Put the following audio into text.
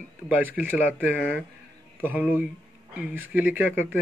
Bicycle चलाते हैं तो हम लोग इसके लिए क्या करते हैं।